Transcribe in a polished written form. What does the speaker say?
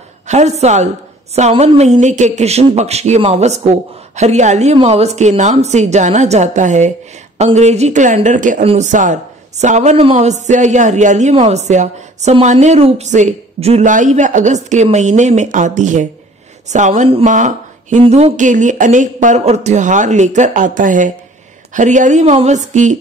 हर साल सावन महीने के कृष्ण पक्ष की अमावस को हरियाली अमावस के नाम से जाना जाता है। अंग्रेजी कैलेंडर के अनुसार सावन अमावस्या या हरियाली अमावस्या सामान्य रूप से जुलाई व अगस्त के महीने में आती है। सावन माह हिंदुओं के लिए अनेक पर्व और त्योहार लेकर आता है। हरियाली अमावस की।